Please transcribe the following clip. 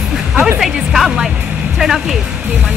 I would say just come, turn up here, do one.